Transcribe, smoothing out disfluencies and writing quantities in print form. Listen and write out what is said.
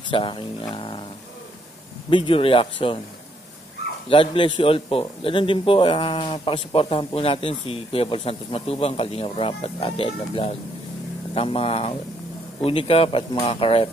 Sa aking video reaction. God bless you all po. Ganun din po, pakisuportahan po natin si Kuya Val Santos Matubang, Kalingap Rab at Ate Edna Vlog. At ang mga Unicap at mga Karep.